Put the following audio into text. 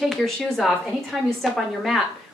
Take your shoes off. Anytime you step on your mat,